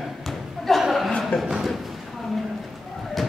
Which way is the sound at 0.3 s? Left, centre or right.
Centre.